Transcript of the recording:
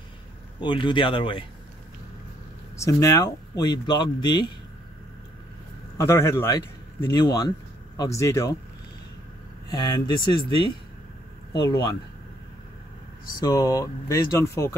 We'll do the other way. So now we block the other headlight, the new one, Auxito, and this is the old one. So based on focus,